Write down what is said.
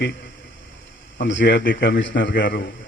మన CRD commissioner గారు.